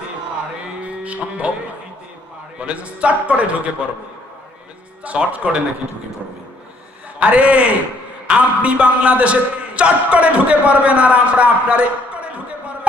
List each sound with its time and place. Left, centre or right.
0.8 s a sound: right
2.6 s a man's voice: right
5.0 s a man's voice: right
7.2 s a man's voice: right